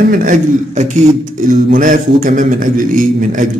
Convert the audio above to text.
من أجل أكيد المناخ وكمان من أجل الايه؟ من أجل.